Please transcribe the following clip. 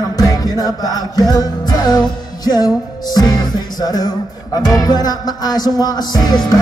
I'm thinking about you. Do you see the things I do? I've opened up my eyes and what I see is.